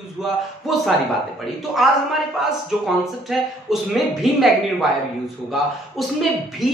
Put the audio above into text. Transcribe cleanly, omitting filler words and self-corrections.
हुआ, वो सारी बातें पढ़ी। तो आज हमारे पास जो कॉन्सेप्ट है उसमें भी मैग्नीन वायर यूज होगा, उसमें भी।